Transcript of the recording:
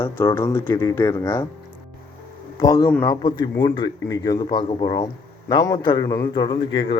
தொடர்ந்து கேட்டுக்கிட்டே இருங்க. பாகம் 43 இன்றைக்கி வந்து பார்க்க போகிறோம். நாமத்தார்கள் வந்து தொடர்ந்து கேட்குற.